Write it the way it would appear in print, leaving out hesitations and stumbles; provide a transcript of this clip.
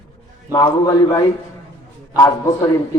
মাহবুব আলী ভাই 5 বছর এমপি।